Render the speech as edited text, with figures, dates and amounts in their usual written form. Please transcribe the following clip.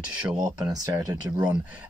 To show up and it started to run.